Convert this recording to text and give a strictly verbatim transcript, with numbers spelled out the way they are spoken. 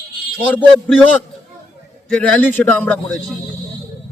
সর্ববৃহৎ যে র্যালি সেটা আমরা করেছি।